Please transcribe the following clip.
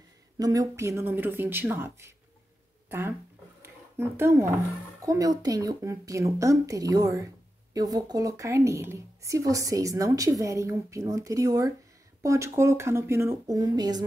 No meu pino número 29, tá? Então, ó, como eu tenho um pino anterior, eu vou colocar nele. Se vocês não tiverem um pino anterior, pode colocar no pino 1 mesmo.